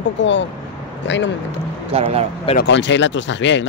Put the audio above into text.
Tampoco, ahí no me meto. Claro. Pero con Sheila tú estás bien, ¿no?